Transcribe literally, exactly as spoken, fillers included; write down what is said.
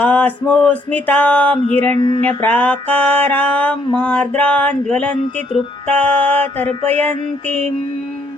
भास्मोऽस्मितां हिरण्यप्राकारां मार्द्रां ज्वलन्ति तृप्ता तर्पयन्तीम्.